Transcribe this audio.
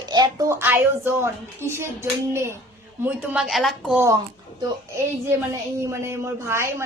এত আয়োজন কিসের জন্যে মুই তোমাক এলা কং। তো এই যে মানে এই মানে মোর ভাই।